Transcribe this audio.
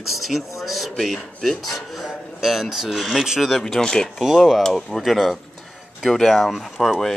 16th spade bit, and to make sure that we don't get blowout, we're gonna go down partway.